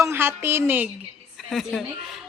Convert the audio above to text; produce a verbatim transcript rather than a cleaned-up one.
Hatinig.